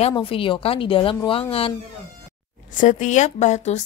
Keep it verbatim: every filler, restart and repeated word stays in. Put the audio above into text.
Memvideokan di dalam ruangan. Setiap batu.